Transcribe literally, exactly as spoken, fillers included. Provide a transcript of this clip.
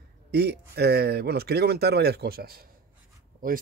Y eh, bueno, os quería comentar varias cosas. Hoy